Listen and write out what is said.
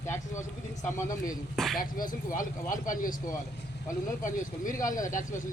Taxi వసూలుకు దీనికి సంబంధం లేదు. ట్యాక్సీ వసూలుకు వాళ్ళు వాళ్ళు పని చేసుకోవాలి, వాళ్ళు ఉన్న పని చేసుకోవాలి. మీరు కాదు కదా ట్యాక్సీ వసూలు.